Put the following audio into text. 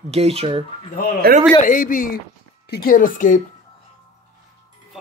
Geisha. And then we got AB. He can't escape.